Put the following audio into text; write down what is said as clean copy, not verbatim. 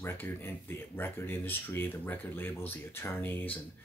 The record industry, the record labels, the attorneys, and